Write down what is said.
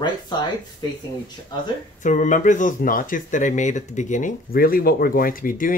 Right sides facing each other. So remember those notches that I made at the beginning? Really what we're going to be doing